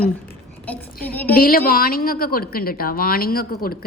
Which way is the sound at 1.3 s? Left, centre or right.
Left.